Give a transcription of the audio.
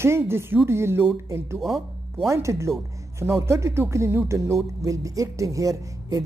Change this UDL load into a pointed load. So now 32 kilonewton load will be acting here at